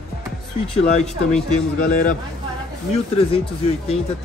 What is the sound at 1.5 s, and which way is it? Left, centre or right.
Speech, left.